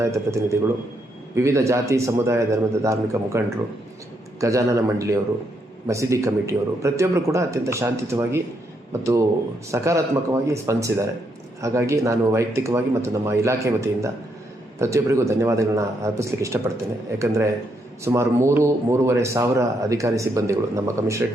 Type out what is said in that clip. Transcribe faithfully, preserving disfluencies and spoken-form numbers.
ಪ್ರತಿನಿಧಿಗಳು, ವಿವಿಧ ಜಾತಿ, ಸಮುದಾಯ, ಧರ್ಮದ ಧಾರ್ಮಿಕ ಮುಖಂಡರು, ಗಜಾನನ ಮಂಡಳಿಯವರು, ಮಸೀದಿ ಕಮಿಟಿಯವರು, ಪ್ರತಿಯೊಬ್ಬರು ಕೂಡ ಅತ್ಯಂತ ಶಾಂತಿಯುತವಾಗಿ ಮತ್ತು ಸಕಾರಾತ್ಮಕವಾಗಿ ಸ್ಪಂದಿಸಿದ್ದಾರೆ. ಹಾಗಾಗಿ ನಾನು ವೈಯಕ್ತಿಕವಾಗಿ ಮತ್ತು ನಮ್ಮ ಇಲಾಖೆ ವತಿಯಿಂದ ಪ್ರತಿಯೊಬ್ಬರಿಗೂ ಧನ್ಯವಾದಗಳನ್ನ ಅರ್ಪಿಸಲಿಕ್ಕೆ ಇಷ್ಟಪಡ್ತೇನೆ. ಯಾಕಂದರೆ ಸುಮಾರು ಮೂರು ಮೂರುವರೆ ಸಾವಿರ ಅಧಿಕಾರಿ ಸಿಬ್ಬಂದಿಗಳು ನಮ್ಮ ಕಮಿಷನರೇಟ್.